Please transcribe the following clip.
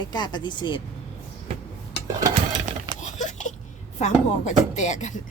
ไม่กล้าปฏิเสธ ฝาหม้อก็จะแตกกัน